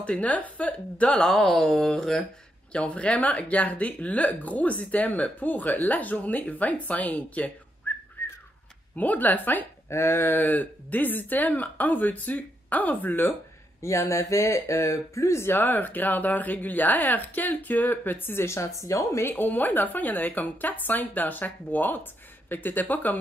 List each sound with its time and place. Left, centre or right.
0.0 s speech: left
1.2 s speech: centre
2.7 s speech: left
7.9 s whistling: left
8.9 s speech: left
9.8 s a sound: left
10.4 s speech: left
13.7 s speech: left
19.2 s speech: left